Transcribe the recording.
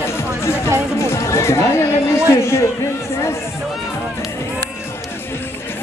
Marianne Mr. Princess.